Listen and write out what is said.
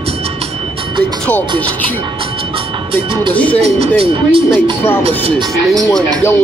They talk is cheap. They do the same thing, make promises. They want.